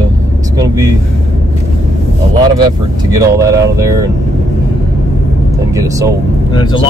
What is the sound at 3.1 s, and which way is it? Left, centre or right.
Speech, centre.